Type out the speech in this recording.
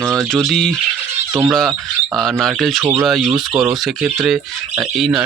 যদি তোমরা নারকেল ছোবড়া ইউজ করো, সেক্ষেত্রে এই।